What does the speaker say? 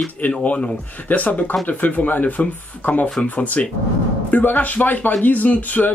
In Ordnung. Deshalb bekommt der Film von mir eine 5,5 von 10. Überrascht war ich bei diesem